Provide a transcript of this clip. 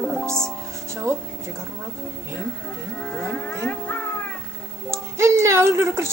Ropes. So, take out a rope, and then run, and now look.